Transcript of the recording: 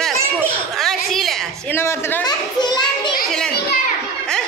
ஆ சீலை என்ன வார்த்தைடா? சிலந்தி. ஆ.